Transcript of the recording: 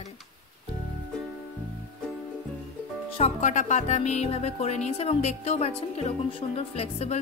সব কটা পাতা আমি এইভাবে করে নিয়েছি এবং দেখতেও পাচ্ছেন কিরকম সুন্দর ফ্লেক্সিবল।